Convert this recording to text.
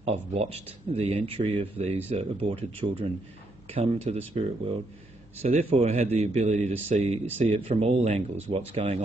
I've watched the entry of these aborted children come to the spirit world. So therefore I had the ability to see it from all angles, what's going